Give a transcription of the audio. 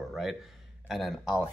Right? And then I'll